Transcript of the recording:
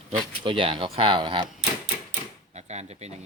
ยกตัวอย่างคร่าวๆนะครับ อาการจะเป็นอย่าง